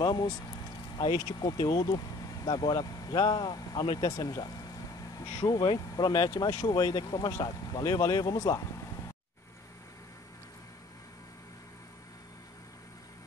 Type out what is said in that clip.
Vamos a este conteúdo da agora, já anoitecendo já. Chuva, hein? Promete mais chuva aí daqui para mais tarde. Valeu, valeu, vamos lá.